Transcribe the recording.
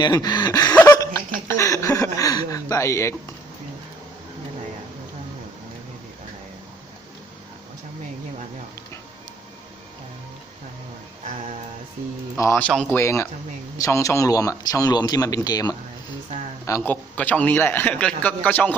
ง แฮกแฮกเกอร์ ใต้เอ็ก ไม่อะไรอ่ะผู้สร้างหมดไม่เครดิตอะไรอ่ะเอาช่างแม่งเฮียอ่านไม่ออก C อ๋อช่องกูเองอะ ช่างแม่ง ช่องรวมอะช่องรวมที่มันเป็นเกมอะ ผู้สร้าง อ่ะก็ช่องนี้แหละ ก็ช่อง